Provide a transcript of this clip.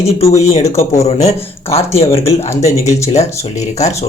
கைதி 2வையும் எடுக்க போகிறோன்னு கார்த்தி அவர்கள் அந்த நிகழ்ச்சியில் சொல்லியிருக்கார். ஸோ